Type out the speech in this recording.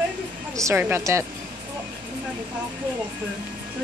Sorry about that.